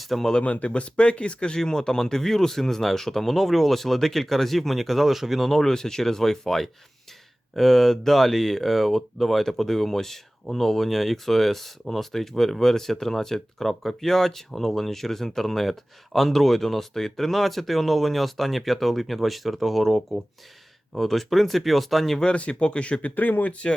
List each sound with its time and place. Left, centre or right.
0.0 s speech: centre
0.4 s speech: left; by 5.5 s centre
5.5 s speech: centre
22.2 s speech: left
23.1 s speech: left
23.5 s speech: left